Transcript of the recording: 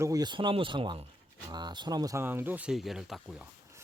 그리고 이 소나무 상황, 소나무 상황도 3개를 땄고요.